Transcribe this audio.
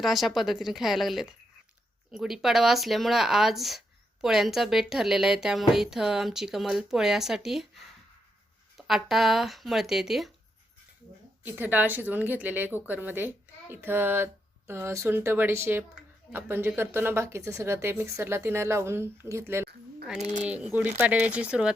तर अशा पद्धतीने खेळायला लागलेत. गुढीपाडवा असल्यामुळं आज पोळ्यांचा बेत ठरलेला आहे, त्यामुळे इथं आमची कमल पोळ्यासाठी आटा मळते ती. इथं डाळ शिजवून घेतलेली आहे कुकरमध्ये. इथं सुंठ, बडीशेप आपण जे करतो ना बाकीचं सगळं ते मिक्सरला तिनं लावून घेतलेलं. आणि गुढीपाडव्याची सुरुवात.